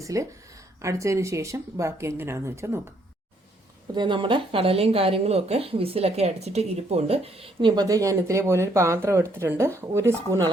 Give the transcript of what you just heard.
Whistle അടിച്ചതിന് ശേഷം ബാക്കി എങ്ങനെയാണെന്ന് വെച്ചാൽ നോക്കാം. അപ്പോൾ നമ്മുടെ കടലയും കാര്യങ്ങളും ഒക്കെ വിസിലൊക്കെ അടിച്ചിട്ട് ഇരിപ്പുണ്ട്. ഇനിയിപ്പോഴത്തേ ഞാൻ ഇത്രേ പോലെ ഒരു പാത്രം എടുത്തിട്ടുണ്ട്. ഒരു സ്പൂൺ.